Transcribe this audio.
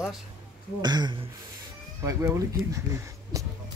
That. Right, where will it give me?